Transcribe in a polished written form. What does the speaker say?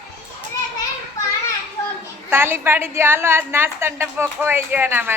તાલી પાડી દો. હાલો, આજ નાસ્તાનો ડબ્બો ખોવાઈ ગયો એના માટે.